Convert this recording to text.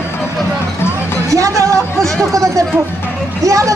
Я да лапваш тук да те. Я да.